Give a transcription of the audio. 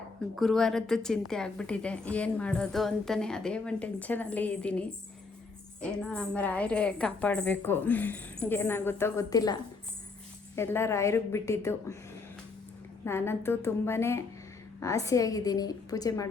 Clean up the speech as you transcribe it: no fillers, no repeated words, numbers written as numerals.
ಗುರುವಾರದ್ದು ಚಿಂತೆ ಆಗಿಬಿಟ್ಟಿದೆ, ಏನು ಮಾಡೋದು ಅಂತಲೇ ಅದೇ ಒಂದು ಟೆನ್ಷನಲ್ಲಿ ಇದ್ದೀನಿ. ಏನೋ ನಮ್ಮ ರಾಯರೇ ಕಾಪಾಡಬೇಕು, ಏನಾಗುತ್ತೋ ಗೊತ್ತಿಲ್ಲ. ಎಲ್ಲ ರಾಯರಿಗೆ ಬಿಟ್ಟಿದ್ದು. ನಾನಂತೂ ತುಂಬಾ ಆಸೆಯಾಗಿದ್ದೀನಿ ಪೂಜೆ.